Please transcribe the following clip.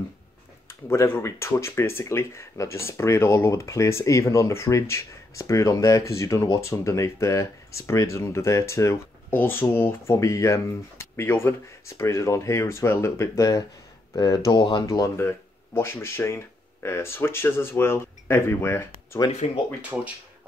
Whatever we touch basically, and I just spray it all over the place, even on the fridge. Spray it on there because you don't know what's underneath there. Sprayed it under there too. Also for me oven, sprayed it on here as well, a little bit there. Door handle on the washing machine, switches as well, everywhere. So anything what we touch,